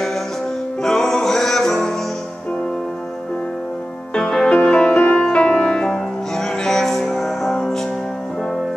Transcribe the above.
No heaven, even if I try.